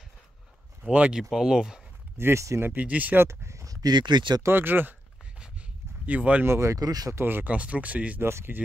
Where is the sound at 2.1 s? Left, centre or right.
Right.